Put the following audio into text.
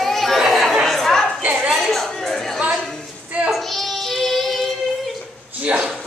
Okay, ready? 1, 2. Cheese.